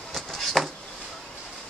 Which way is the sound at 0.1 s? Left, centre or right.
Centre.